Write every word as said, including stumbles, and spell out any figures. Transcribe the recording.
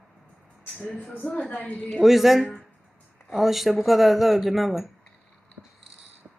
Öf, hızlı neden yürüyor? O yüzden al işte bu kadar da öldürmem var.